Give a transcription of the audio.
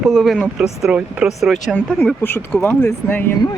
Половину просрочено. Так ми пошуткували з нею. Ну.